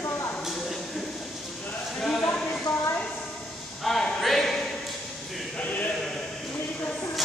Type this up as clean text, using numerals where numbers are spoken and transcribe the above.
You got your advice? All right, ready? You need to go.